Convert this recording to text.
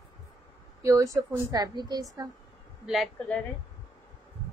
Pure chiffon fabric है इसका, black colour है।